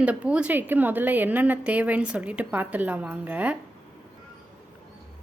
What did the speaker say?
இந்த பூஜைக்கு முதல்ல என்னென்ன தேவைன்னு சொல்லிட்டு பார்த்துடலாம் வாங்க.